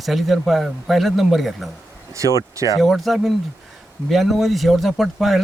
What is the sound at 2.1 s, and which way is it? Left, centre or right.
Speech, right.